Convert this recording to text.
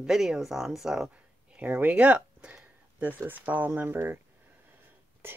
Videos on, so here we go. This is fall number